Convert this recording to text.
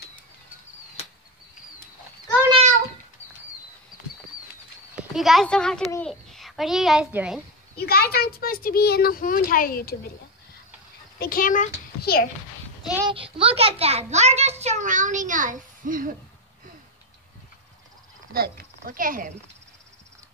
Go now. You guys don't have to be. What are you guys doing? You guys aren't supposed to be in the whole entire YouTube video. The camera, here. They, look at that. They're just surrounding us. Look at him.